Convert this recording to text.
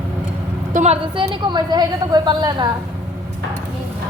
তোমার তো চেনি কমাইছে, সেটা তো কই পারলে না।